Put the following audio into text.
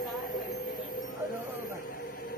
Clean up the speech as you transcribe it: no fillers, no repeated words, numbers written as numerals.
Aduh.